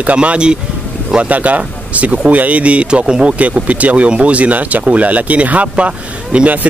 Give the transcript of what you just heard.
Maji wataka sikukuu ya Idi tuwakumbuke kupitia huyo mbuzi na chakula, lakini hapa nimeathirika.